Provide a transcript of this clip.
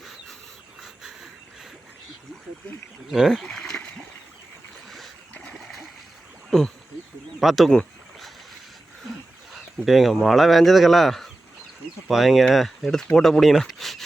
ஆ? பார்த்துக்குங்க. டேங்க, மழை வேஞ்சதுக்கெல்லாம் பாயங்க எடுத்து போட்ட பிடிங்கண்ணா.